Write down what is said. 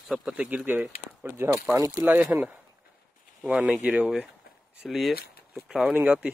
सब पत्ते गिर गए और जहाँ पानी पिलाए हैं ना वहाँ नहीं गिरे हुए, इसलिए जो फ्लावरिंग आती।